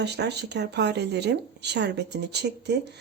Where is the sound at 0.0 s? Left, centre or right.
Right.